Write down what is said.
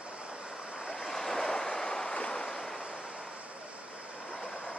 (no speech)